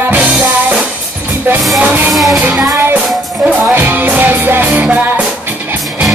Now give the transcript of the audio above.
Appetite to keep us coming every night, so hard to keep us satisfied.